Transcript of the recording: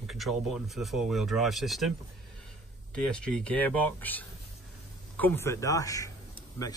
Control button for the four-wheel drive system, DSG gearbox, comfort dash, makes